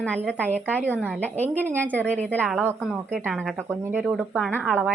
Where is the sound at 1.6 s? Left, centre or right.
Right.